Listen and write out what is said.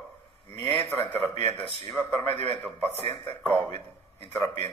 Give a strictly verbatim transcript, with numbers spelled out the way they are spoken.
Mi entra in terapia intensiva, per me diventa un paziente Covid in terapia.